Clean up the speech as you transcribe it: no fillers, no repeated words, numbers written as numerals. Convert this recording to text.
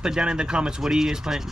Put down in the comments, what are you guys